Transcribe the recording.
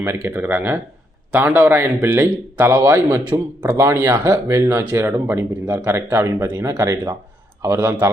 மாதிரி கேட்டிருக்கிறாங்க. தாண்டவராயன் பிள்ளை தளவாய் மற்றும் பிரதானியாக வேலுநாச்சியாரிடம் பணிபுரிந்தார். கரெக்டாக அப்படின்னு பார்த்தீங்கன்னா கரெக்டு தான். அவர் தான்.